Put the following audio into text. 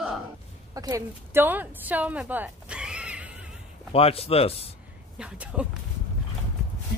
Okay, don't show my butt. Watch this. No, don't.